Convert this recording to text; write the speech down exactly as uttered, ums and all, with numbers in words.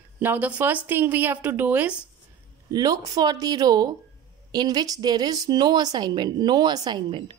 Now the first thing we have to do is look for the row in which there is no assignment, no assignment.